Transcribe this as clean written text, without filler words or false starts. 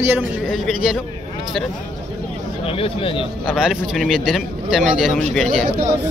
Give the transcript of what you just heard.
ديالهم البيع ديالهم بالتفرد 480. 4800 درهم الثمن ديالهم البيع ديالهم.